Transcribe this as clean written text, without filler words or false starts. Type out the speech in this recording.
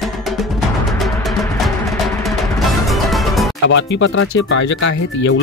या बातमीपत्राचे प्रायोजक आहेत येवला.